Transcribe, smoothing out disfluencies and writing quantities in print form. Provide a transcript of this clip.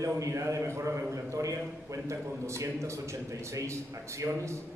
La unidad de mejora regulatoria cuenta con 286 acciones.